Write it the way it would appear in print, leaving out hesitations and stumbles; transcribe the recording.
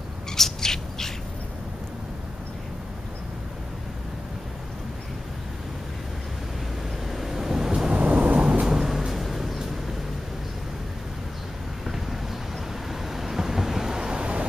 (no speech)